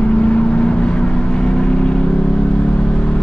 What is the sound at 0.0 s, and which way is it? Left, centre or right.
Vehicle, left.